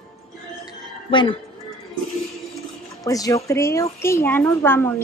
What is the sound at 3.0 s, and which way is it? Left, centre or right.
A woman's voice, centre.